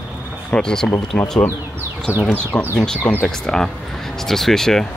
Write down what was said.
Chyba to za sobą wytłumaczyłem. Potrzebny większy kontekst, a stresuję się.